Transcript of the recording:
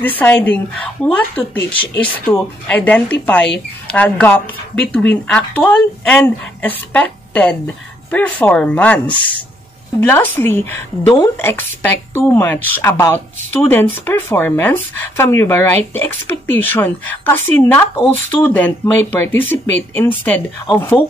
Deciding what to teach is to identify a gap between actual and expected performance. Lastly, don't expect too much about students' performance from your variety expectation kasi not all students may participate. Instead of